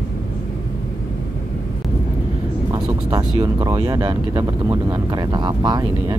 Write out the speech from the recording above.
Masuk stasiun Kroya dan kita bertemu dengan kereta apa ini ya.